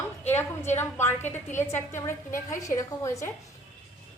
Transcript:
এরকম যেরকম মার্কেটে তিলের চাকতি আমরা কিনে খাই সেরকম হয়েছে।